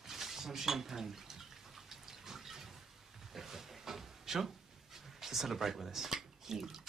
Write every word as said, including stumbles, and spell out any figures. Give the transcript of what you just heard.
Some champagne. Sure? To celebrate with us. Hugh.